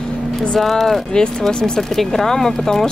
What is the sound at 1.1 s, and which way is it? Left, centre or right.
Speech, centre.